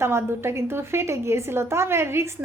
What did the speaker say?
আমার দুধটা কিন্তু ফেটে গিয়েছিল। তো আমি আর রিস্ক।